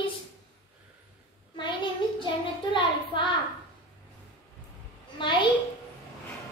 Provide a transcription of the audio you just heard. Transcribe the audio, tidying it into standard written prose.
My name is Jannatul Arifa. My